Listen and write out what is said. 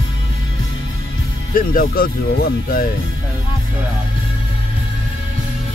这毋知有歌词无？我毋知。对啊。